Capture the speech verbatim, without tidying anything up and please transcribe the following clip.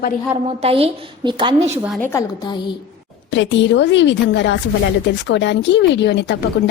పరిహారం అవుతాయి. మీకు అన్ని శుభాలే కలుగుతాయి. ప్రతిరోజు ఈ విధంగా రాశి ఫలాలు తెలుసుకోవడానికి వీడియోని తప్పకుండా.